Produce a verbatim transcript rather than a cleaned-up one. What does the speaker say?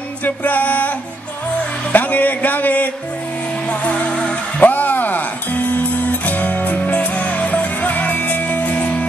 จะแปร ดังอีกดังอีก ว่า